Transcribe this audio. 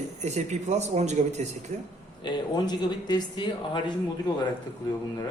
SFP Plus 10 gigabit destekli. 10 gigabit desteği harici modül olarak takılıyor bunlara.